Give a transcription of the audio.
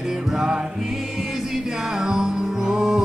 It ride easy down the road.